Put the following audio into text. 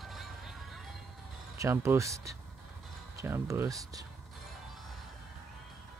Jump boost. Jump boost.